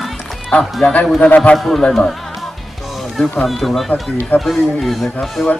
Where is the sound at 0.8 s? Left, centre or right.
Left.